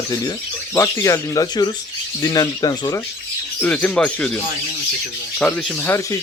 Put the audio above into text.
Erteliyor. Vakti geldiğinde açıyoruz. Dinlendikten sonra üretim başlıyor diyor. Aynen o şekilde. Kardeşim her şey.